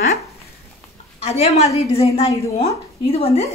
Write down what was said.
அதே மாதிரி டிசைன் தான் இதுவும். இது வந்து